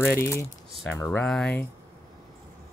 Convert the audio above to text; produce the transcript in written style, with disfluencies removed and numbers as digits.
Ready, Samurai.